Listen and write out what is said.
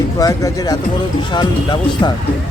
প্রয়াগরাজের এত বড় বিশাল ব্যবস্থা।